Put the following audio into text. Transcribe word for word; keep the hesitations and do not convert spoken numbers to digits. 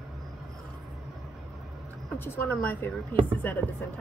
Which is one of my favorite pieces out of this entire